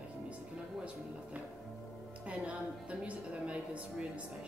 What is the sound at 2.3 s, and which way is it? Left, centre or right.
A woman's voice, right.